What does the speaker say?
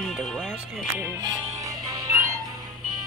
The last character is.